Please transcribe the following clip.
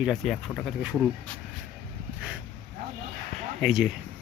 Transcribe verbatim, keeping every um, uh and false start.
আছে একশো টাকা থেকে শুরু। এই যে।